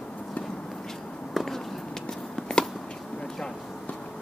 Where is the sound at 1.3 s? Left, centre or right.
Centre.